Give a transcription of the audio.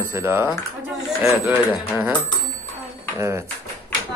Mesela. Evet öyle. Hı hı. Evet.